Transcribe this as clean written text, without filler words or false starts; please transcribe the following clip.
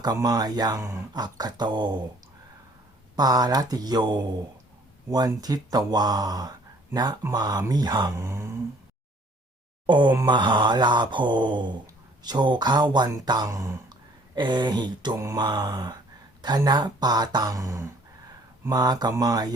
Kamāyaṃ aggato pāratiyo vanditvā namāmihaṃ. โอมมหาลาโภ โชควันตัง เอหิจงมา ธนปาตัง มากมา